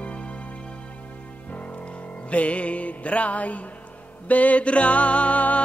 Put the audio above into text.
Vedrai, vedrai.